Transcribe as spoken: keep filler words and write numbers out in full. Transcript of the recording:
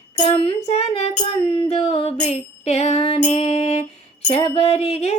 ಕಂಸನ ಕೊಂದು ಬಿಟ್ಟಾನೆ. ಶಬರಿಗೆ.